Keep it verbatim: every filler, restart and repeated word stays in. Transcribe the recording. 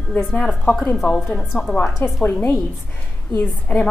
There's an out-of-pocket involved and it's not the right test. What he needs is an M